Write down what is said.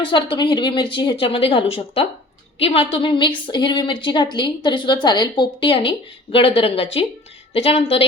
नुसार तुम्ही हिरवी मिरची ह्याच्यामध्ये घालू शकता किंवा तुम्ही मिक्स हिरवी मिरची घातली तरीसुद्धा चालेल, पोपटी आणि गडद रंगाची. त्याच्यानंतर.